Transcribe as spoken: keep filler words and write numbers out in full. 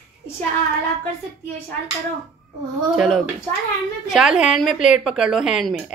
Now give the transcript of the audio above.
इशाल आप कर सकती हो, इशाल करो। चलो भी। इशाल हैंड में। इशाल हैंड में प्लेट पकड़ लो, हैंड में।